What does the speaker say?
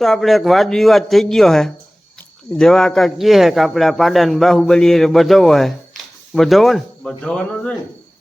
તો આપણે એક વાદ વિવાદ થઈ ગયો હે. દેવા કાકા કહે હે કે આપણે આ પાડાને બાહુબલી બધવો હે, બધવો ને? બધવાનો જ હોય ને.